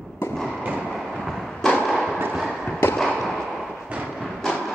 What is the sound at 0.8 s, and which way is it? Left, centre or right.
Train, centre.